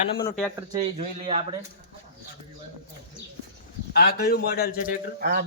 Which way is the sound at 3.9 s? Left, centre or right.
Left.